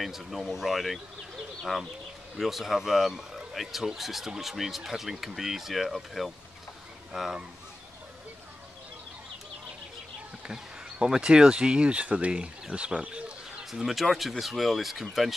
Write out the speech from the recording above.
Of normal riding. We also have a torque system, which means pedalling can be easier uphill. Okay. What materials do you use for the spokes? So the majority of this wheel is conventional.